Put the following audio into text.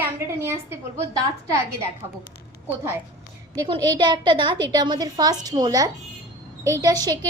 ক্যামেরাটা নিয়ে আসতে বলবো, দাঁতটা আগে দেখাবো কোথায়। দেখুন, এইটা একটা দাঁত, এটা আমাদের ফার্স্ট মোলার, এইটা সেকেন্ড।